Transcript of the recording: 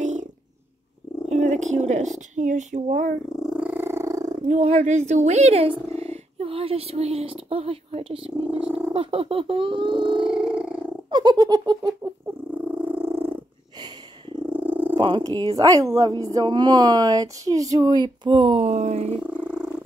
You're the cutest. Yes, you are. You are the sweetest. You are the sweetest. Oh, you are the sweetest. Oh. Bonkies, I love you so much. You sweet boy.